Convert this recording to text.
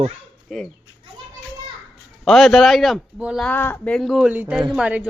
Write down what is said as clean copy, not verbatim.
ওই দাঁড়াইরাম। বলা, বেঙ্গুল, ইতাই মারে।